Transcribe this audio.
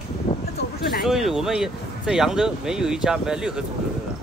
他走不出南。所以我们也在扬州没有一家卖六合猪头肉的。